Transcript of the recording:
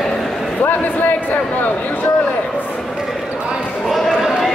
Flatten his legs out now. Use your legs.